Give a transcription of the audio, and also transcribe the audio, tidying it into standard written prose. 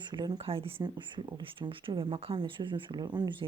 Unsurların kaidesini usul oluşturmuştur ve makam ve söz unsurları onun üzerinde.